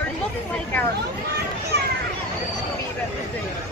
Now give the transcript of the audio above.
It looks like.